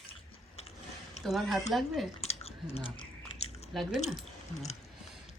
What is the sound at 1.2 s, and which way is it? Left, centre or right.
Speech, centre.